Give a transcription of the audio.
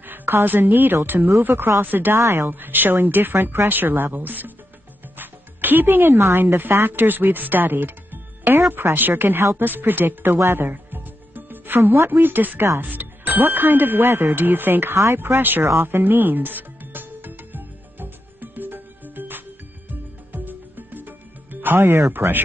cause a needle to move across a dial showing different pressure levels. Keeping in mind the factors we've studied, air pressure can help us predict the weather. From what we've discussed, what kind of weather do you think high pressure often means? High air pressure.